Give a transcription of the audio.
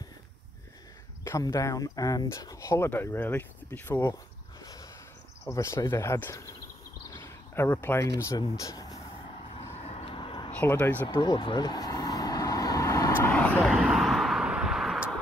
Come down and holiday really, before obviously they had aeroplanes and holidays abroad really. So.